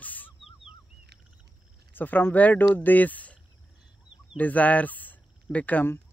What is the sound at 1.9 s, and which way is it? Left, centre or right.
Speech, left.